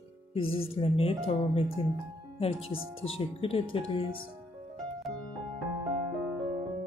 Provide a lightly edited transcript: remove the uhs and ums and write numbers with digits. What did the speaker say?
Bizi izlemeye devam edin. Herkese teşekkür ederiz.